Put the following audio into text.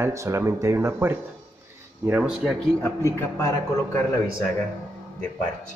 Solamente hay una puerta. Miramos que aquí aplica para colocar la bisaga de parche.